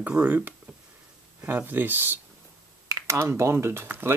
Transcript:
Group have this unbonded